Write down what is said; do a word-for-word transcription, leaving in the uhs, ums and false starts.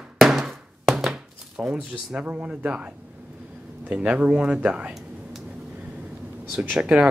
Phones just never want to die. They never want to die. So check it out.